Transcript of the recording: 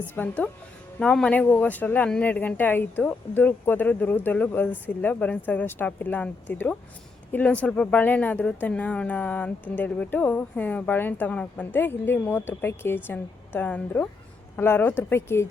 ಬಂತು. ನಾವು ಮನೆಗೆ ಹೋಗೋಷ್ಟರಲ್ಲಿ 12 ಗಂಟೆ ಆಯಿತು. ದುರ್ಗಕ್ಕೆ ಹೋದರೆ ದುರ್ಗದಲ್ಲೂ ಬಸ್ ಇಲ್ಲ, ಭರಮಸಾಗರ ಸ್ಟಾಪ್ ಇಲ್ಲ ಅಂತಿದ್ರು. ಇಲ್ಲೊಂದು ಸ್ವಲ್ಪ ಬಾಳೆಹಣ್ಣಾದರೂ ತಿನ್ನೋಣ ಅಂತಂದೇಳ್ಬಿಟ್ಟು ಬಾಳೆಹಣ್ಣು ತಗೊಳಕ್ಕೆ ಬಂದೆ. ಇಲ್ಲಿ 30 ರೂಪಾಯಿ ಕೆಜಿ ಅಂತ ಅಂದರು, ಅಲ್ಲ, 60 ರೂಪಾಯಿ ಕೆಜಿ.